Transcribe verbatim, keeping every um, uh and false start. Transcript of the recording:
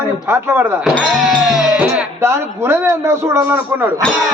పాటలు పడదా, దాని గుణమేందో చూడాలనుకున్నాడు.